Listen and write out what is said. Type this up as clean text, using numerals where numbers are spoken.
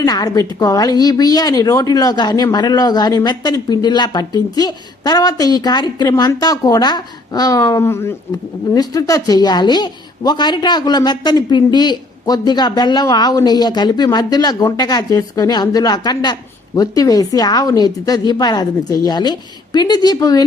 ఆరబెట్టుకోవాలి. ఈ బియ్యాన్ని రోటిలో కానీ మరలో కానీ మెత్తని పిండిలా పట్టించి తర్వాత ఈ కార్యక్రమం అంతా కూడా నిష్ఠతో చేయాలి. ఒక అరిటాకులో మెత్తని పిండి, కొద్దిగా బెల్లం, ఆవు నెయ్యి కలిపి మధ్యలో గుంటగా చేసుకొని అందులో అఖండ ఒత్తి వేసి ఆవు నేతితో దీపారాధన చేయాలి. పిండి దీపం.